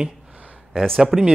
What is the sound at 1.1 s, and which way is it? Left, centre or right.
Speech, centre.